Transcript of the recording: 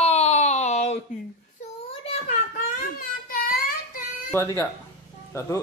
Sudah kakak, mata. 2, 3. 1.